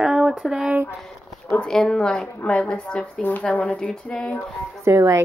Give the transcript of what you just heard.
Hour today. It's in like my list of things I want to do today. So like.